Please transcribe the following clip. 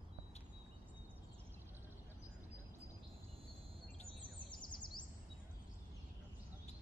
(no speech)